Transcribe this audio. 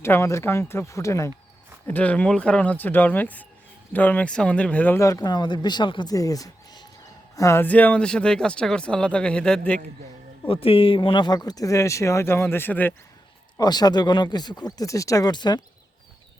এটা আমাদের কাঙ্ক্ষিত ফুটে নাই। এটার মূল কারণ হচ্ছে ডরমেক্স। ডরমেক্স আমাদের ভেজাল দেওয়ার কারণে আমাদের বিশাল ক্ষতি হয়ে গেছে। হ্যাঁ, যে আমাদের সাথে এই কাজটা করছে আল্লাহ তাকে হেদায়েত দিক। অতি মুনাফা করতে যেয়ে সে হয়তো আমাদের সাথে অসাধু কোনো কিছু করতে চেষ্টা করছে।